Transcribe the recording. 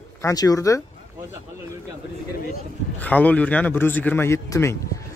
Qancha yurdi? Hozir halol yurgan 127. Halol yurgani 127 ming.